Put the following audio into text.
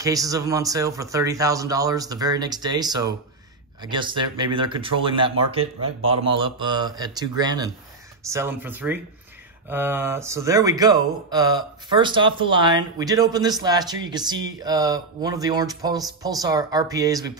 Cases of them on sale for $30,000 the very next day. So I guess maybe they're controlling that market, right? Bought them all up at $2,000 and sell them for three. So there we go. First off the line, we did open this last year. You can see one of the orange Pulsar RPAs we